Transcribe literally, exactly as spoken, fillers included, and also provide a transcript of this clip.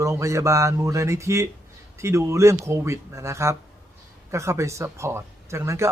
โรงพยาบาลมูลนิธิที่ดูเรื่องโควิดนะครับ ก็เข้าไป support จากนั้นก็